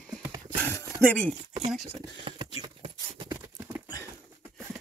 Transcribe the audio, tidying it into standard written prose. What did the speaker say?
Baby, I can't exercise. You.